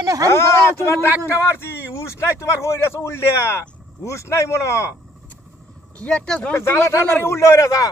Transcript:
তোমার ডাক্কা মারছি, উস নাই তোমার হই গেছে উল্টিয়া, উস নাই মনে হয়। কি একটা জ্বালা ঠান্ডা উল্টে হয়ে যা।